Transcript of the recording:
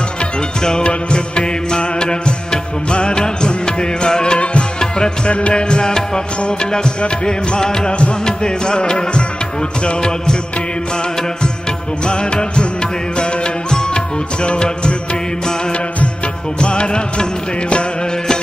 اوده وه که بیماره که خماره غوندې وه، پرته لیلا په خوب لکه بیماره غوندې وه. اوده وه که بیماره که خماره غوندې وه، اوده وه که بیماره که خماره غوندې وه.